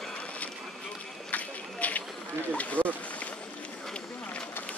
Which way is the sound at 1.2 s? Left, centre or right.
Left.